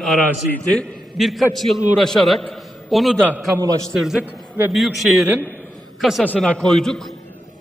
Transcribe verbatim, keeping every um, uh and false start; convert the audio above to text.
Araziydi. Birkaç yıl uğraşarak onu da kamulaştırdık ve Büyükşehir'in kasasına koyduk.